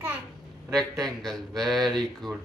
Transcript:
Rectangle, very good.